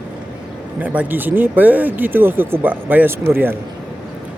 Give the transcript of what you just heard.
Naik bagi sini, pergi terus ke Quba, bayar 10 rial.